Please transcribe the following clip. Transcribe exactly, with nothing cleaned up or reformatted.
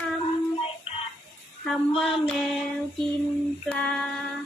ำคำว่าแมวกินปลา